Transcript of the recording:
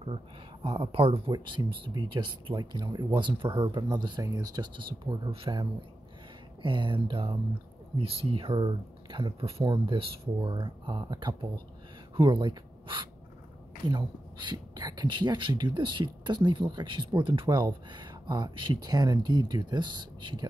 A part of which seems to be just like, you know, it wasn't for her, but another thing is just to support her family. And we see her kind of perform this for a couple who are like, you know, can she actually do this? She doesn't even look like she's more than 12. She can indeed do this. She gets